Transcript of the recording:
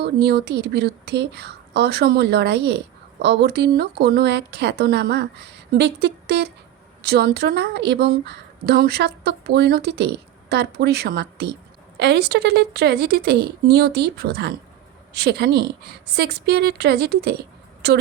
নিয়তির বিরুদ্ধে অসম লড়াইয়ে অবতীর্ণ কোনো এক খ্যাতনামা ব্যক্তিত্বের যন্ত্রণা এবং ধ্বংসাত্মক পরিণতিতে তার পরিসমাপ্তি। অ্যারিস্টটলের ট্র্যাজেডিতে নিয়তিই প্রধান, সেখানে শেক্সপিয়ারের ট্র্যাজেডিতে।